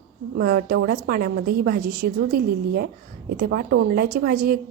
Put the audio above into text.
तेवढ्याच पाण्यामध्ये ही भाजी शिजू दिलेली आहे. इथे पहा, तोंडल्याची भाजी.